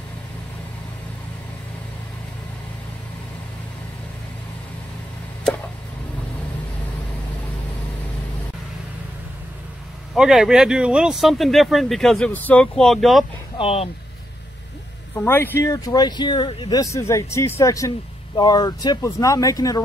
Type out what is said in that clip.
Okay, we had to do a little something different because it was so clogged up. From right here to right here, this is a T-section. Our tip was not making it around.